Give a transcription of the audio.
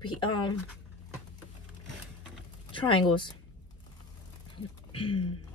triangles.